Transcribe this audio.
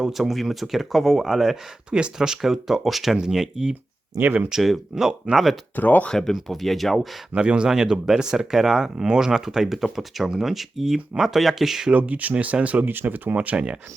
Co mówimy cukierkową, ale tu jest troszkę to oszczędnie i nie wiem, czy no nawet trochę bym powiedział, nawiązanie do Berserkera można tutaj by to podciągnąć i ma to jakiś logiczny sens, logiczne wytłumaczenie.